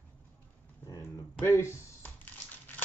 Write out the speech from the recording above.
And the base.